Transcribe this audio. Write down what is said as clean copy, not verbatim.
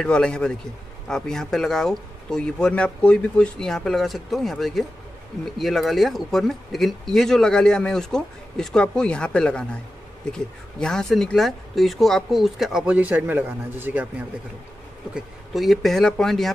वाला यहाँ पे देखिए, आप यहाँ पे लगाओ तो ऊपर में आप कोई भी पोजिशन यहाँ पे लगा सकते हो। यहाँ पे देखिए ये लगा लिया ऊपर में, लेकिन ये जो लगा लिया मैं उसको, इसको आपको यहाँ पे लगाना है। देखिए यहाँ से निकला है तो इसको आपको उसके अपोजिट साइड में लगाना है, जैसे कि आप यहाँ पे देख रहे हो। ओके, तो ये पहला पॉइंट यहाँ।